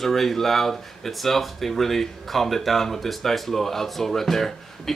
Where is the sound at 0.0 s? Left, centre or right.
Centre.